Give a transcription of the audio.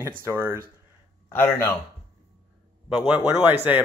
Stores. I don't know. But what do I say?